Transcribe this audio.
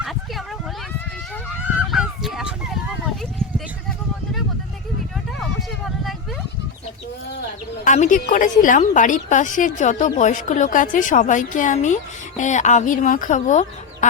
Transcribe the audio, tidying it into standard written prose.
আজকে আমরা হোলি স্পেশাল চলে এসেছি, এখন খেলবো হোলি। দেখতে থাকো বন্ধুরা, প্রথম থেকে ভিডিওটা অবশ্যই ভালো লাগবে। আমি ঠিক করেছিলাম বাড়ির পাশে যত বয়স্ক লোক আছে সবাইকে আমি আবির মাখাবো।